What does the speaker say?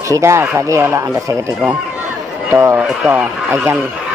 Sida sadi wala under secretary ko. To usko exam.